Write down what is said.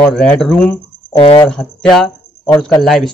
और red room और हत्या और उसका लाइफ।